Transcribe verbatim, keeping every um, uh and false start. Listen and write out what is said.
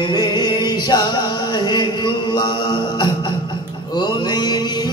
शाह। ओ मेरी।